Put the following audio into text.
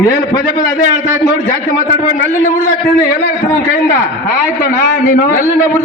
ಏನು ಪದೇ ಪದೇ ಅದೇ ಹೇಳ್ತಾ ಇದ್ ನೋಡಿ, ಜಾಸ್ತಿ ಮಾತಾಡ್ಬೇಡ. ನಲ್ಲಿನ ಮುರಿದಾಗ್ತೀನಿ, ಏನಾಗ್ತದೆ ನಿನ್ ಕೈಯಿಂದ? ಆಯ್ತಣ್ಣ, ನೀನು ನಲ್ಲಿನ.